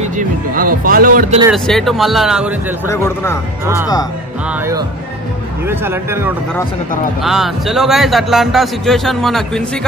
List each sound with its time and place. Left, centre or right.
0.0 s speech: right
1.5 s a man's voice: centre
2.9 s speech: centre
4.5 s a man's voice: centre